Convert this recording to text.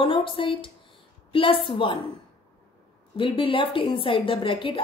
Outside, plus 1 will be left inside the bracket.